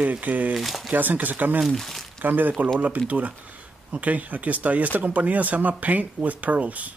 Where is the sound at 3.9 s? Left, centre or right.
Right.